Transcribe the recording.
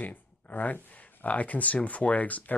All right? I consume 4 eggs every